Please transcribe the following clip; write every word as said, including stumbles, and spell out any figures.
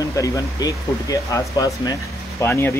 करीबन एक फुट के आसपास में पानी अभी।